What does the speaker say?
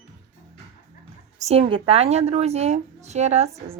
Всім вітання, друзі! Ще раз. З